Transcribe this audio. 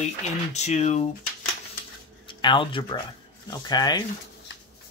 Into algebra, okay?